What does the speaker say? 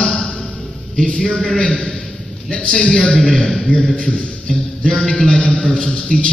If you're Berean, let's say we are Berean, we are the truth, and there are Nicolaitan persons teaching.